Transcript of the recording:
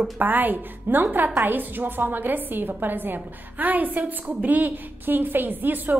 O pai não tratar isso de uma forma agressiva, por exemplo. Ai, se eu descobrir quem fez isso, eu